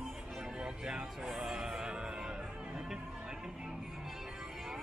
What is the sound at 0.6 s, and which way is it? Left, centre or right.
Music, centre.